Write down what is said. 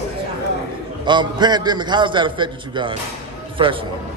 The pandemic, how has that affected you guys professionally?